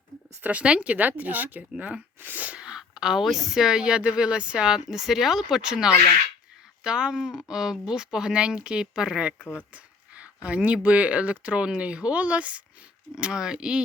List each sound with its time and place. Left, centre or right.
0.4 s speech: right
1.8 s speech: right
2.2 s sneeze: right
2.5 s a woman's voice: centre